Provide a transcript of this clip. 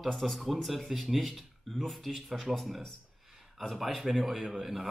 Dass das grundsätzlich nicht luftdicht verschlossen ist. Also Beispiel, wenn ihr eure Innereien